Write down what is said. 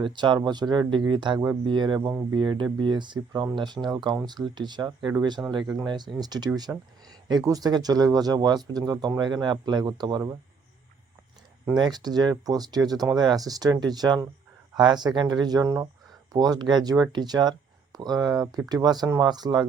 4 বছরের ডিগ্রি থাকবে বিএড এবং বিএডে, BSc from National Council Teacher Educational Recognise Institution। 21 থেকে 40 বছর বয়স পর্যন্ত তোমরা এখানে অ্যাপ্লাই করতে পারবে। নেক্সট যে পোস্টটি হচ্ছে তোমাদের assistant teacher higher সেকেন্ডারির জন্য, post graduate teacher, 50% marks লাগবে।